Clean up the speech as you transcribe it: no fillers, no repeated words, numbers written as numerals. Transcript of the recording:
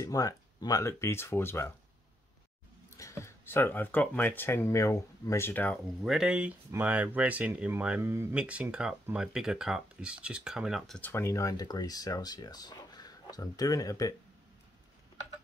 It might look beautiful as well. So I've got my 10 mil measured out already. My resin in my mixing cup, my bigger cup, is just coming up to 29 degrees Celsius. So I'm doing it a bit.